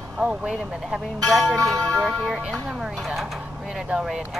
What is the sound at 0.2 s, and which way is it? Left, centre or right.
Speech, centre.